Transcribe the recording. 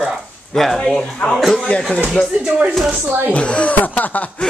Yeah. Yeah, because the door's not sliding.